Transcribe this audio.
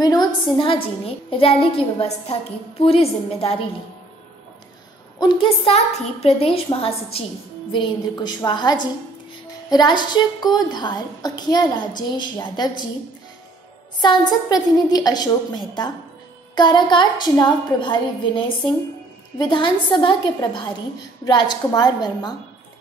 विनोद सिन्हा जी ने रैली की व्यवस्था की पूरी जिम्मेदारी ली। उनके साथ ही प्रदेश महासचिव वीरेंद्र कुशवाहा जी, राष्ट्रीय कोधार अखिया राजेश यादव जी, सांसद प्रतिनिधि अशोक मेहता, काराकाट चुनाव प्रभारी विनय सिंह, विधानसभा के प्रभारी राजकुमार वर्मा,